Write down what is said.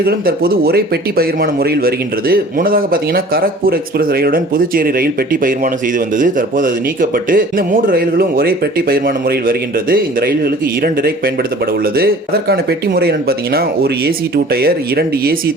ரயில்களும் தற்போது ஒரே பெட்டி பகிர்மான முறையில் வருகின்றது. முன்னதாக பார்த்தீங்கன்னா கரக்பூர் எக்ஸ்பிரஸ் ரயிலுடன் புதுச்சேரி ரயில் பெட்டி பகிர்மானம் செய்து வந்தது. தற்போது அது நீக்கப்பட்டு இந்த 3 ரயில்களும் ஒரே பெட்டி பகிர்மான முறையில் வருகின்றது. இந்த ரயில்களுக்கு 2 ரேக் பயன்படுத்தப்பட உள்ளது. அதற்கான பெட்டி முறை என்னன்னு பார்த்தீங்கன்னா ஒரு AC 2 tyre, 2 AC